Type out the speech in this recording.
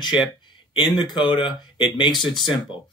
Chip in the CODA. It makes it simple.